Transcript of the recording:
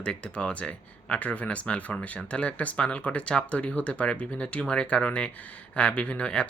দেখতে পাওয়া যায় আর্টেরিওভেনাস ম্যালফরমেশন। তাহলে একটা স্পাইনাল কর্ডের চাপ তৈরি হতে পারে বিভিন্ন টিউমারের কারণে, বিভিন্ন।